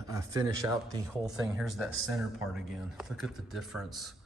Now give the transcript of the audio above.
Finish out the whole thing. Here's that center part again. Look at the difference.